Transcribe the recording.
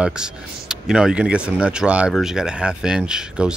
You know, you're gonna get some nut drivers. You got a half inch, goes